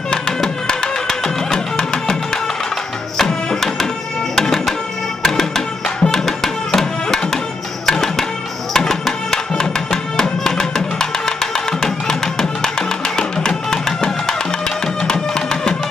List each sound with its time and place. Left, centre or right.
0.1 s music: centre
6.0 s music: centre